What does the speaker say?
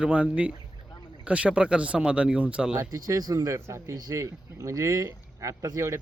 निर्माणी कशा प्रकारचं समाधान घेऊन चाललाय? अतिशय सुंदर, अतिशय. म्हणजे आत्ताच एवढ्या.